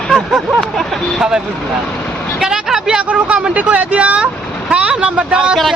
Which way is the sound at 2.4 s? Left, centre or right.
Centre.